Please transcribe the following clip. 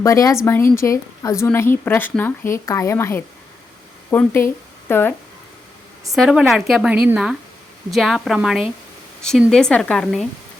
बऱ्याच बहिणींचे अजूनही प्रश्न हे कायम आहेत. कोणते? तर सर्व लाडक्या बहिणींना ज्याप्रमाणे शिंदे सरकारने.